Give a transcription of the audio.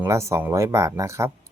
ละ 200 บาทนะครับ